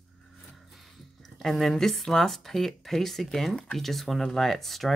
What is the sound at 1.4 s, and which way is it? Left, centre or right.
Speech, centre.